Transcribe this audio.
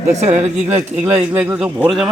দেখছেন, এটা এগুলা এগুলা এগুলা এগুলো যখন ভরে যাবে।